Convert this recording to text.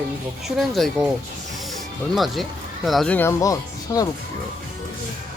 이거 큐렌자 이거 얼마지? 나중에 한번 찾아볼게요.